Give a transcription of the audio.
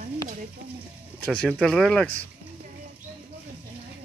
Se siente el relax.